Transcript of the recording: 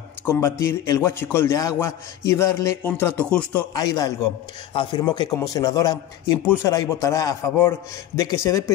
Combatir el huachicol de agua y darle un trato justo a Hidalgo. Afirmó que como senadora impulsará y votará a favor de que se dé.